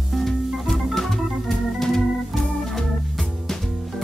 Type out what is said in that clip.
(no speech)